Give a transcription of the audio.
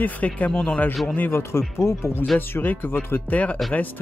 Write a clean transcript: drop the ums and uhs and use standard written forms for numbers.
Fréquemment dans la journée votre pot pour vous assurer que votre terre reste